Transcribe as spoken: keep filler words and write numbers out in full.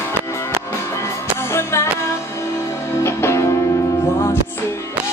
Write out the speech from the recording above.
I remember what you say.